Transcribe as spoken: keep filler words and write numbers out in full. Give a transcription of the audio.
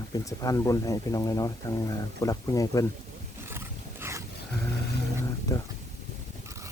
เป็นสะพานบุญให้พี่น้องเลยเนาะทางอ่าผู้หลักผู้ใหญ่เพิ่น อ่าเด้อ